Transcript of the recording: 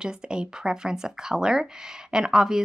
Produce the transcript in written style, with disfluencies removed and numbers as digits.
Just a preference of color. And obviously